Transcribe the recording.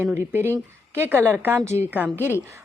તેનું રિપેરિંગ કે કલરકામ જેવી કામગીરી.